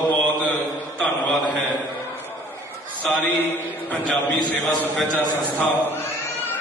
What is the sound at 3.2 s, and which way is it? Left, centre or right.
A man's voice, left.